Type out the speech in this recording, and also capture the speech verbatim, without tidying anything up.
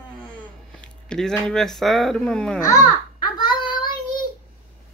Feliz aniversário, mamãe. Ó, a balão aí.